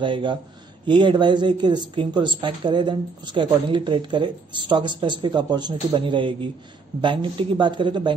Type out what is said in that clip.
रहेगा। यही एडवाइस है कि स्क्रीन को रिस्पेक्ट करें, then उसके अकॉर्डिंगली ट्रेड करें, stock specific opportunity बनी रहेगी। बैंक निफ्टी की बात करें तो बैंक